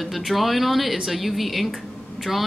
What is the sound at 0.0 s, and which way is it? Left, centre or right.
Speech, centre.